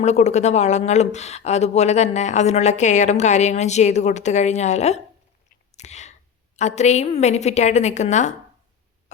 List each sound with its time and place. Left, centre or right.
0.0 s speech: left
5.7 s a sound: left
6.6 s speech: left